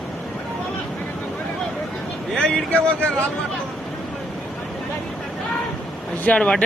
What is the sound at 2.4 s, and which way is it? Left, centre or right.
Speech, centre.